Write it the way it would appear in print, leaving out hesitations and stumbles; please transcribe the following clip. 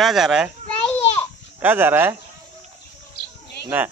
कहाँ जा रहा है? कहाँ जा रहा है? ना।